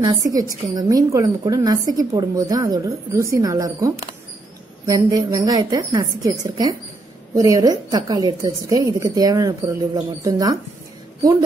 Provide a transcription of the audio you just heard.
நசுக்கி வச்சுக்கோங்க. மீன் குழம்பு கூட நசுக்கி போடும்போது தான் அதோட ருசி நல்லாயிருக்கும். வெங்காயத்தை நசுக்கி வச்சிருக்கேன். ஒரே ஒரு தக்காளி எடுத்து வச்சிருக்கேன். இதுக்கு தேவையான பொருள் இவ்வளோ மட்டும்தான். பூண்டு.